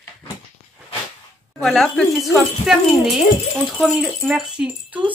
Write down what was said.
Voilà, petit swap terminé. On te remercie tous.